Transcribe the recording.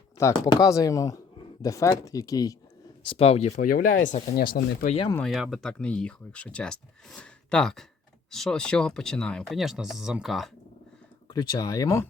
Так, показуємо дефект, який справді проявляється. Звісно, неприємно, я би так не їхав, якщо чесно. Так, з чого починаємо? Звісно, з замка. Включаємо.